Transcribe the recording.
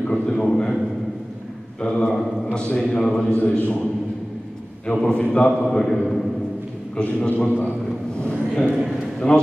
Cortelone per la rassegna La Valigia dei Sogni. Ne ho approfittato perché così mi ascoltate. Se no.